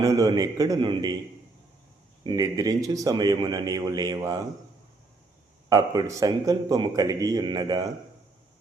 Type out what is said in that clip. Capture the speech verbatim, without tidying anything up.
నెక్కడ నుండి? నిద్రించు సమయమున నీవు లేవా? అప్పుడు సంకల్పము కలిగి ఉన్నదా?